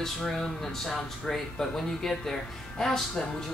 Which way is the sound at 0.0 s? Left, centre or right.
Centre.